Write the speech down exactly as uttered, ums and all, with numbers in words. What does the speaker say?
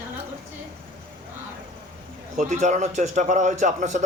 জ্বালা করছে আর ক্ষতি চালানোর চেষ্টা করা হয়েছে আপনার সাথে।